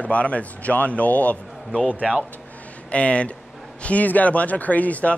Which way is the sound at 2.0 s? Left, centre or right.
Centre.